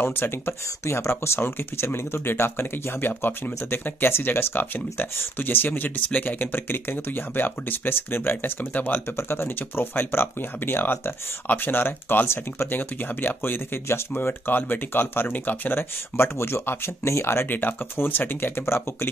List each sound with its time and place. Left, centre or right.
0.0 s speech: left
16.2 s speech: left
17.5 s speech: left